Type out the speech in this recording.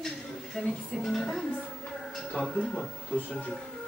Demek istediğini der misin? Utandın mı Tosuncuk?